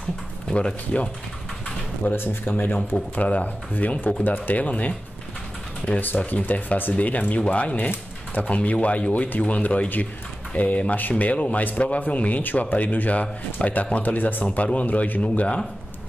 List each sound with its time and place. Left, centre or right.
0.5 s speech: centre
2.1 s speech: left
3.2 s speech: left
5.9 s speech: left